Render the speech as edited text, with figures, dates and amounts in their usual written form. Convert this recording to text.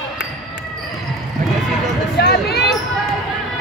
I guess he's on the ceiling.